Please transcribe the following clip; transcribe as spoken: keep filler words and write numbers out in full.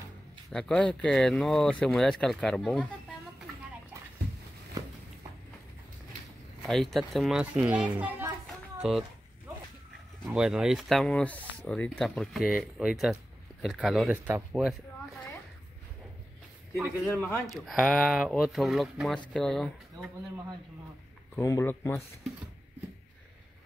La cosa es que no se humedezca el carbón. Ahí está más. Todo. Bueno, ahí estamos ahorita porque ahorita el calor está fuerte. Tiene que ser más ancho. Ah, otro bloque más creo yo. Le voy a poner más ancho mejor. Con un bloque más.